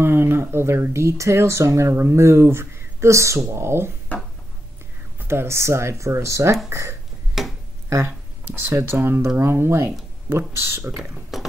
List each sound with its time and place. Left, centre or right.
0.0 s speech: right
3.3 s speech: right
5.3 s speech: right
7.4 s a sound: centre
8.5 s speech: right
11.3 s a sound: centre